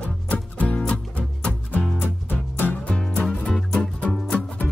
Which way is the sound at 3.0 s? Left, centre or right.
Centre.